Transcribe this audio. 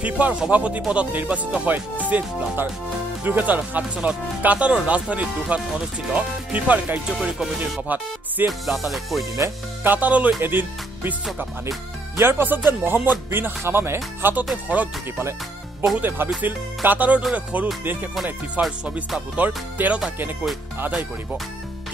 ফিফাৰ সভাপতি পদত নিৰ্বাচিত হয় ছেফ ব্লাটাৰ। 2007 চনত কাটাৰৰ ৰাজধানী দোহাত অনুষ্ঠিত ফিফাৰ কাৰ্যকৰী কমিটিৰ সভাত ছেফ ব্লাটাৰে কৈ দিলে, কাটাৰলৈ এদিন বিশ্বকাপ আনিম। ইয়াৰ পাছত যেন মহম্মদ বিন হামামে হাততে সৰগ ঢুকি পালে। বহুতে ভাবিছিল কাটাৰৰ দৰে সৰু দেশ এখনে ফিফাৰ 24টা ভোটৰ 13টা কেনেকৈ আদায় কৰিব।